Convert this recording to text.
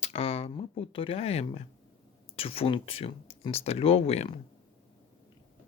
Мы повторяєме цю функцію, інстальовуєме.